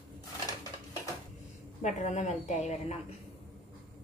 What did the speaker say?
ബട്ടറൊന്ന് മെൽറ്റായി വരണം.